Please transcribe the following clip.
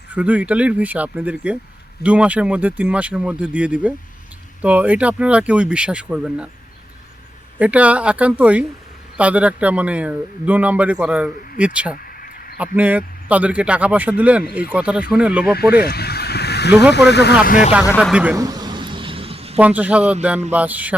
শুধু ইটালির ভিসা আপনাদেরকে 2 মাসের মধ্যে, 3 মাসের মধ্যে দিয়ে দিবে। তো এটা আপনারা কেউই বিশ্বাস করবেন না। এটা একান্তই তাদের একটা মানে দু নাম্বারই করার ইচ্ছা। আপনি তাদেরকে টাকা পয়সা দিলেন, এই কথাটা শুনে লোভে পড়ে যখন আপনি টাকাটা দিবেন, 50,000 দেন বা